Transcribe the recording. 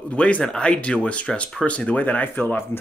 The ways that I deal with stress personally, the way that I feel oftentimes